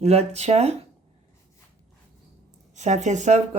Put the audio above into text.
લચ્છા સાથે સર્વ.